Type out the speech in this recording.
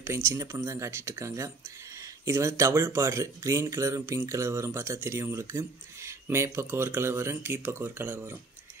இப்போ என் சின்ன பொண்ணு தான் காட்டிகிட்டு இருக்காங்க. இது வந்து double border, green கலரும் பிங்க் கலர் வரும், பார்த்தா தெரியும் உங்களுக்கு. மேப்பக்கம் ஒரு கலர் வரும், கீப்பக்கம் ஒரு கலர் வரும்.